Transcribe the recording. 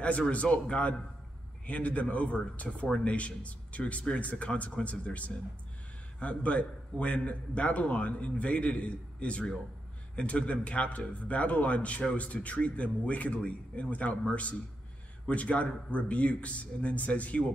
As a result, God handed them over to foreign nations to experience the consequence of their sin. But when Babylon invaded Israel and took them captive, Babylon chose to treat them wickedly and without mercy, which God rebukes and then says he will